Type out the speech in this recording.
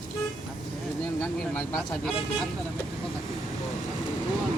গান বাচ্চা দিয়ে। আপনার আমি একটা কথা কই।